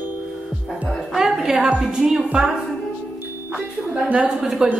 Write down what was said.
Faz panela de É, porque é rapidinho, fácil. Não tem dificuldade. Não é o tipo de coisa.